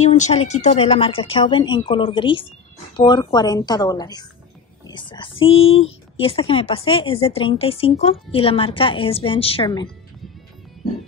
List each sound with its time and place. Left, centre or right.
0.0 s a woman's voice: left
5.7 s speech: left
6.2 s a woman's voice: centre